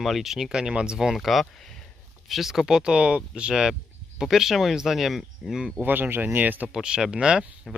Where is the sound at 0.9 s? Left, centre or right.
Centre.